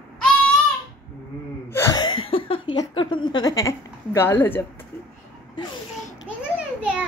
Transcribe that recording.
ఎక్కడుందనే గాల్లో చెప్తాను.